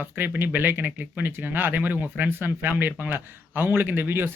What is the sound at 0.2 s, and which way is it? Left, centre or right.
Speech, right.